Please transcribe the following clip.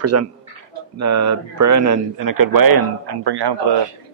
Present Britain in a good way and bring it home for the